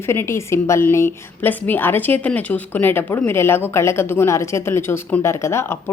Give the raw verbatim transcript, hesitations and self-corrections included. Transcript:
Infinity సింబల్ని plus మీ అరచేతుల్ని చూసుకునేటప్పుడు మీరు ఎలాగో కళ్ళకద్దుకుని అరచేతుల్ని చూసుకుంటారు కదా, అప్పుడు.